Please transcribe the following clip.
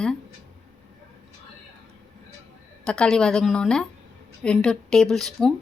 தக்காளி வதங்கினோன்னே 2 table spoon.